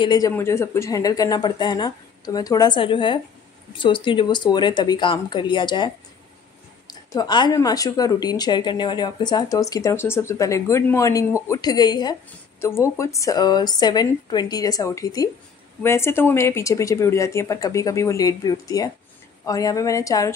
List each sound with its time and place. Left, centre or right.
0.0 s speech: centre
6.9 s speech: centre